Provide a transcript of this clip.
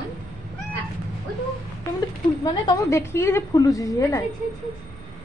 କେମିତି ମାନେ ତମକୁ ଦେଖିକି ସେ ଫୁଲୁଛି ହେଲା।